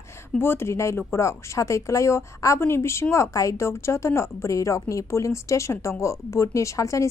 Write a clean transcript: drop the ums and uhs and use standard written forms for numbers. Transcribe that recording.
Vote rinai lukurok. Satai kwlaio aboni bisingo kaidok jotono bwrwi rokni polling station tongo. Vote ni salsani.